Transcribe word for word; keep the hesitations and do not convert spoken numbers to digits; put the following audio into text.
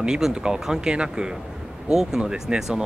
身分とかは関係なく、多くのですね、その。